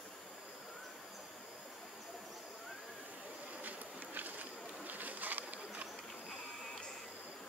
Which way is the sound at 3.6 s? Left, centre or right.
Right.